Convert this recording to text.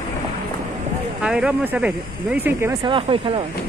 A ver, vamos a ver. Me dicen que más abajo hay jaladas.